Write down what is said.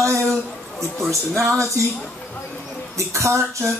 The personality, the character.